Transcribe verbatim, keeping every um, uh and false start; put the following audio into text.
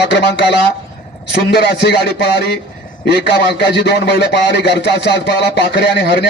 क्रमांकाला सुंदर अशी गाडी पळाली. एका मालकाची दोन बैल पळाली. घरचा साज पळाला पाखरे आणि हरण्या.